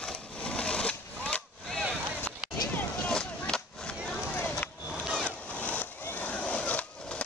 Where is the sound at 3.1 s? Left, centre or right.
Centre.